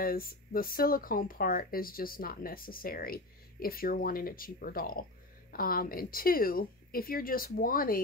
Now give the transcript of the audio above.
The silicone part is just not necessary if you're wanting a cheaper doll. And two, if you're just wanting